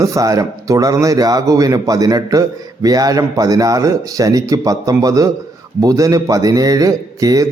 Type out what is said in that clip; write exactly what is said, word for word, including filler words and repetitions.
സാരം. തുടർന്ന് രാഹുവിന് പതിനെട്ട്, വ്യാഴം പതിനാറ്, ശനിക്ക് പത്തൊമ്പത്, ബുധന് പതിനേഴ്, കേതു.